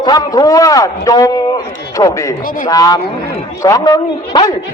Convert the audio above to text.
ทำทัวร์จงโชคดี สาม สอง หนึ่ง ไป